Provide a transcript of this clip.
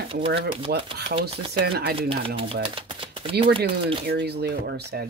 Wherever, what house it's in, I do not know. But if you were dealing with an Aries, Leo, or Sag,